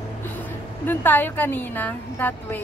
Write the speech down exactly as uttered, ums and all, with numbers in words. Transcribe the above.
Doon tayo kanina, that way.